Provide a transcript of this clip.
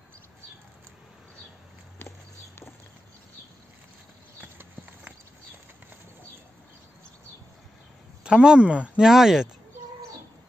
Tamam mı? Nihayet.